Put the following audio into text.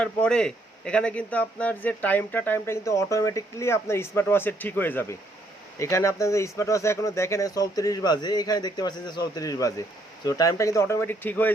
পরে এখানে কিন্তু আপনার যে টাইমটা কিন্তু অটোমেটিকলি আপনার স্মার্ট ওয়াচে ঠিক হয়ে যাবে। এখানে আপনার যে স্মার্ট ওয়াচে এখনো দেখেন 34 বাজে, এখানে দেখতে পাচ্ছেন যে 34 বাজে। তো টাইমটা কিন্তু অটোমেটিক ঠিক হয়ে।